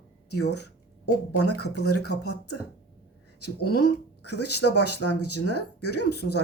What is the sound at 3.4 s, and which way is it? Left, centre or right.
Speech, left.